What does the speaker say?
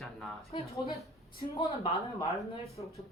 않나. 근데 저는 증거는 많으면 많을수록 좋다.